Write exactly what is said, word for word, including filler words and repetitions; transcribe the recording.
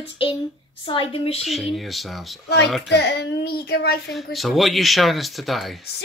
Inside the machine. Machine yourselves. Like okay. The Amiga, I think was. So what are you showing us today?